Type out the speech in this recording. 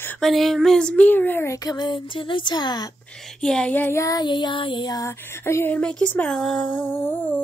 My name is Mirror, I come into the top. Yeah, yeah, yeah, yeah, yeah, yeah, yeah. I'm here to make you smile.